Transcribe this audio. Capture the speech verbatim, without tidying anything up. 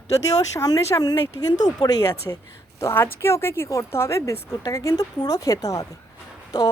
যদি ওর সামনে সামনে না, একটু কিন্তু উপরেই আছে। তো আজকে ওকে কি করতে হবে, বিস্কুটটাকে কিন্তু পুরো খেতে হবে। তো।